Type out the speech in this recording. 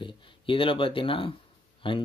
இதில் பார்த்தீங்கன்னா.